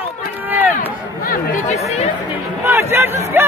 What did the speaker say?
Did you see it? Come on, Jax, let's go!